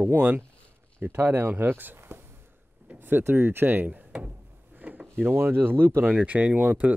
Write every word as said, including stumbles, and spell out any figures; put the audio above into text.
One, your tie down hooks fit through your chain. You don't want to just loop it on your chain, you want to put it